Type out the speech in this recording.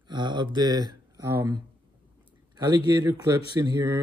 of the alligator clips in here.